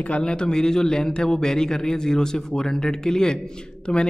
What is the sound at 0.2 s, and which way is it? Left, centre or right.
A man's voice, left.